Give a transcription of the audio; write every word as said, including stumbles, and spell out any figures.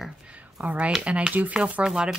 All right. And I do feel for a lot of